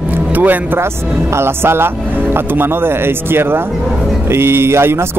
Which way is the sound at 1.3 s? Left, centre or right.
Right.